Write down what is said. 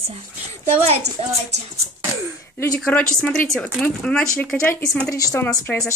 Давайте, давайте. Люди, короче, смотрите, вот мы начали качать, и смотрите, что у нас произошло.